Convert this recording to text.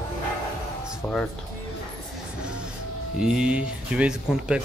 Asfalto. E de vez em quando pega.